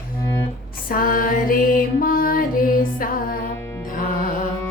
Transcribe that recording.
সা রে মা রে সা ধা।